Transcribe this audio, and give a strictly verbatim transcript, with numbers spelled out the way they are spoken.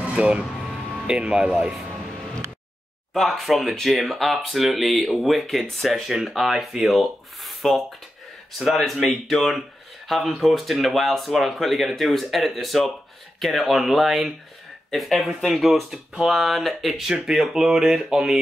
Done in my life. Back from the gym, absolutely wicked session. I feel fucked. So that is me done. Haven't posted in a while, so what I'm quickly gonna do is edit this up, get it online. If everything goes to plan, it should be uploaded on the